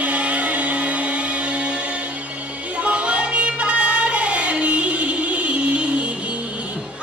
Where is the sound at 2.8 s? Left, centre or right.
Right.